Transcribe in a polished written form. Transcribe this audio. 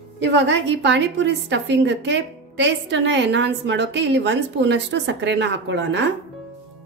ಇವಾಗ ಈ ಪಾನಿಪುರಿ ಸ್ಟಫಿಂಗಕ್ಕೆ ಟೇಸ್ಟನ್ನು ಎನ್ಹಾನ್ಸ್ ಮಾಡೋಕ್ಕೆ ಇಲ್ಲಿ 1 ಸ್ಪೂನಷ್ಟು ಸಕ್ಕರೆನ ಹಾಕೊಳ್ಳೋಣ.